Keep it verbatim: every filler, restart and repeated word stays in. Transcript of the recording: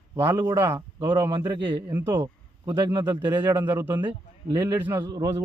వాళ్ళు కూడా గౌరవ మంత్రికి ఎంతో కృతజ్ఞతలు తెలియజేయడం జరుగుతుంది. నీళ్ళు ఇడిచిన రోజు.